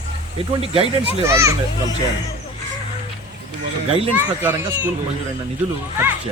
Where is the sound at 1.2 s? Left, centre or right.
Centre.